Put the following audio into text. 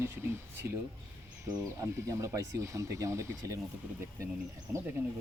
Shooting ছিল, তো আন্টিকে আমরা পাইছি ওইখান থেকে, আমাদেরকে ছেলের মতো করে দেখতেন উনি, এখনও দেখেন।